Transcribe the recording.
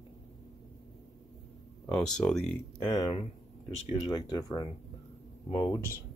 Oh, so the M just gives you like different modes.